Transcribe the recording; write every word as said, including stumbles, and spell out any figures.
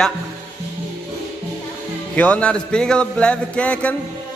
Ja. Gewoon naar de spiegel blijven kijken.